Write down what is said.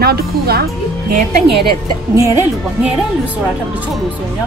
နောက်တစ်ခုကငယ်တဲ့လူပေါ့။ငယ်တဲ့လူဆိုတာထက်တချို့လူဆိုရင်တော့